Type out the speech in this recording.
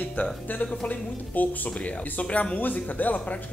Entenda que eu falei muito pouco sobre ela. E sobre a música dela, praticamente.